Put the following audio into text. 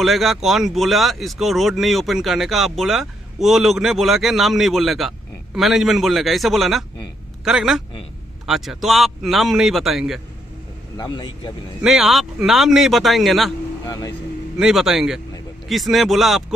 बोलेगा कौन बोला इसको रोड नहीं ओपन करने का? आप बोला वो लोग ने बोला कि नाम नहीं बोलने का, मैनेजमेंट बोलने का, ऐसे बोला ना? करेक्ट ना? अच्छा, तो आप नाम नहीं बताएंगे? नाम नहीं, क्या भी नहीं। नहीं, आप नाम नहीं बताएंगे ना? हाँ, नहीं सर। नहीं बताएंगे। नहीं बताएंगे। किसने बोला आपको?